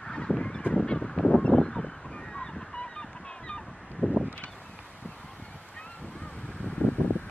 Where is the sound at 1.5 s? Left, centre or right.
Centre.